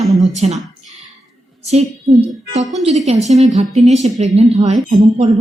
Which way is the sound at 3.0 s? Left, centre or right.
Right.